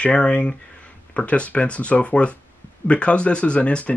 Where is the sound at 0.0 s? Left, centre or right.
Left.